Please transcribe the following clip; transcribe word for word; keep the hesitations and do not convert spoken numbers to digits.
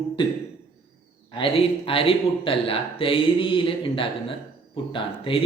പുട്ട് അരി അരി പുട്ടല്ല, തൈരിയിൽ ഉണ്ടാക്കുന്ന പുട്ടാണ്. തൈരി.